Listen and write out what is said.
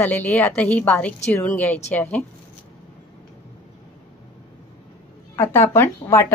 झालेली आहे. आता ही बारीक चिरून घ्यायची आहे. आता आपण वाटण.